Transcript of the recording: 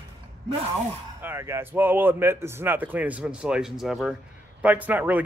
Now, all right, guys. Well, I will admit this is not the cleanest of installations ever. Bike's not really.